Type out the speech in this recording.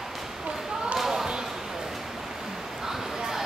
我们一起喝。然后你们家。